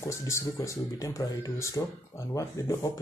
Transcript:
Of course, this request will be temporary, it will stop, and once the door opens,